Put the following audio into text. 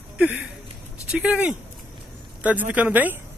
Estica, vem. Tá desbicando bem?